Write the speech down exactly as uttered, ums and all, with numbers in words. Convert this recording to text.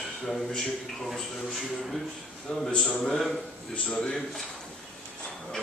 რაიმე შეკითხვა ამასთან დაკავშირებით და მესამე, ეს არის.